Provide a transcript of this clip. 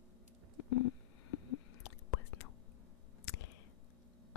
Pues no.